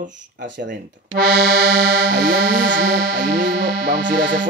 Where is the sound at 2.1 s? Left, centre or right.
Right.